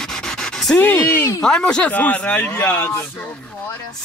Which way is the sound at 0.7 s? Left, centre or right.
Left.